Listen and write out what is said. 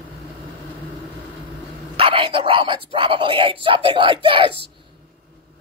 I mean, the Romans probably ate something like this!